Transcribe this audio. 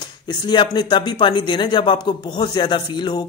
इसलिए आपने तभी पानी देना है जब आपको बहुत ज़्यादा फील हो।